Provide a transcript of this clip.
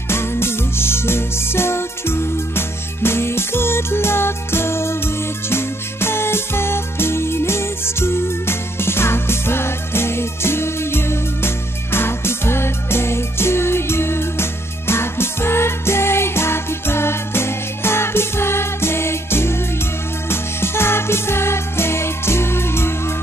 And wishes so true. May good luck go with you and happiness too. Happy birthday to you. Happy birthday to you. Happy birthday, happy birthday, happy birthday to you. Happy birthday to you.